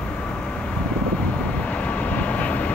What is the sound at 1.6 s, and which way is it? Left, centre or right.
Vehicle, left.